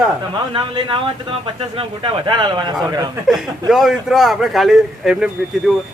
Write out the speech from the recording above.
તમારું નામ લઈને આવો તો તમારે 50 ગ્રામ ગોટા વધારે આલવાના 100 ગ્રામ. જો મિત્રો, આપણે ખાલી એમને કીધું.